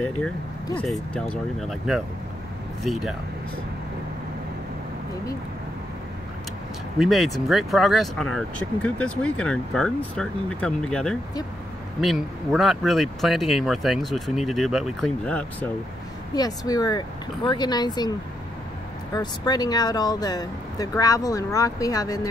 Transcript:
It here? Yes. You say Dalles, Oregon, they're like, no, the Dalles. Maybe. We made some great progress on our chicken coop this week, and our garden's starting to come together. Yep. I mean, we're not really planting any more things, which we need to do, but we cleaned it up, so. Yes, we were organizing or spreading out all the gravel and rock we have in there.